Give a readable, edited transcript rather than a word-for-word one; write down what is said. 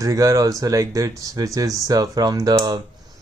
Trigger also like this, which is from the